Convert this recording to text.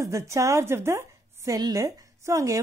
The charge of the cell. So அங்கே.